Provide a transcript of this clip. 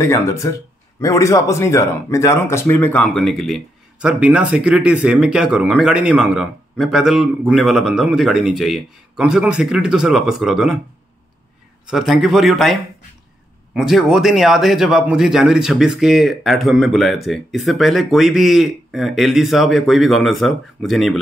के अंदर सर। मैं उड़ीसा वापस नहीं जा रहा हूँ, मैं जा रहा हूँ कश्मीर में काम करने के लिए। सर, बिना सिक्योरिटी से मैं क्या करूँगा? मैं गाड़ी नहीं मांग रहा हूँ, मैं पैदल घूमने वाला बंदा हूँ, मुझे गाड़ी नहीं चाहिए। कम से कम सिक्योरिटी तो सर वापस करा दो ना। Sir, thank you for your time. मुझे वो दिन याद है जब आप मुझे जनवरी 26 के एट होम में बुलाए थे। इससे पहले कोई भी एलजी साहब या कोई भी गवर्नर साहब मुझे नहीं बुलाए।